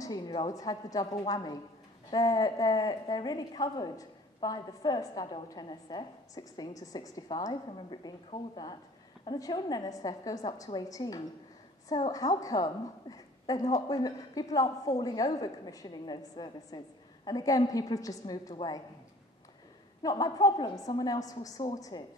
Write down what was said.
17-year-olds had the double whammy. They're really covered by the first adult NSF, 16 to 65, I remember it being called that, and the children NSF goes up to 18. So how come they're not, when people aren't falling over commissioning those services? And again, people have just moved away. Not my problem, someone else will sort it.